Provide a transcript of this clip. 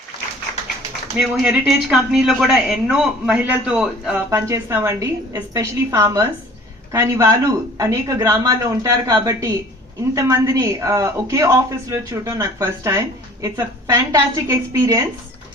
మేము హెరిటేజ్ కంపెనీలో కూడా ఎన్నో మహిళలతో పనిచేస్తామండి, ఎస్పెషలీ ఫార్మర్స్. కానీ వాళ్ళు అనేక గ్రామాల్లో ఉంటారు కాబట్టి ఇంతమందిని ఒకే ఆఫీస్లో చూడటం నాకు first time. It's a fantastic experience.